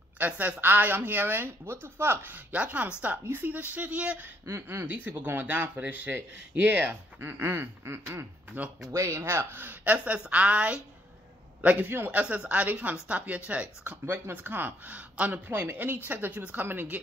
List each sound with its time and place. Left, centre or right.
0.2 s speech: right
2.5 s speech: right
4.5 s a sound: right
4.8 s speech: right
7.6 s a sound: right
8.9 s speech: right
12.1 s speech: right
14.0 s speech: right